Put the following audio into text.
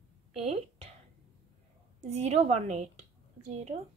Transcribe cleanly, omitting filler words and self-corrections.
8018 0.